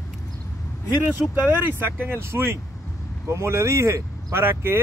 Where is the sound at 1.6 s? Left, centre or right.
Right.